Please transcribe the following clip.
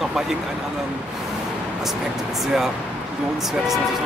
Nochmal irgendeinen anderen Aspekt sehr lohnenswert, dass man sich